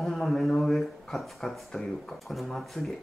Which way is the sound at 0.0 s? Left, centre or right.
Centre.